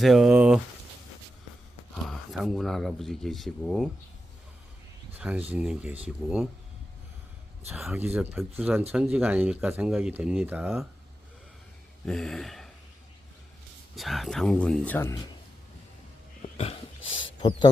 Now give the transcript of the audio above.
안녕하세요. 단군 할아버지 계시고 산신님 계시고 저기 저 백두산 천지가 아닐까 생각이 됩니다. 네. 자, 단군전. 법당.